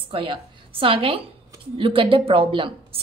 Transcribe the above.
Square. So again, look at the problem.